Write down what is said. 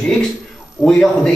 X وياخد.